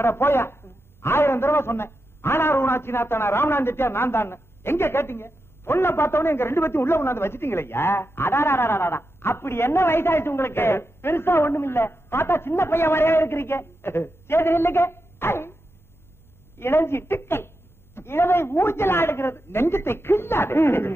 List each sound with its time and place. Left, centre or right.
0.0 s a man's voice: left
16.5 s a man's voice: left